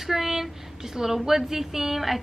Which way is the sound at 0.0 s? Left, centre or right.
Centre.